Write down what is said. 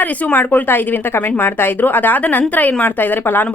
Receive ಮಾಡ್ಕೊಳ್ತಾ ಇದೀವಿ ಅಂತ ಕಮೆಂಟ್ ಮಾಡ್ತಾ ಇದ್ರು. ಅದಾದ ನಂತರ ಏನ್ ಮಾಡ್ತಾ ಇದ್ದಾರೆ ಫಲಾನುಭವಿ.